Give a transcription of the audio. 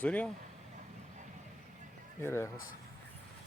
Зоря і Регус.